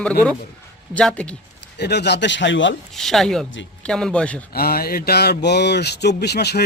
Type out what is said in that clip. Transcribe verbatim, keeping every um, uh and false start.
নম্বর গরু, জাতে কি? এটা জাতে সাইওয়াল। শাহিওয়াল। জি। কেমন বয়সের? আহ, এটার বয়স চব্বিশ মাস হয়ে।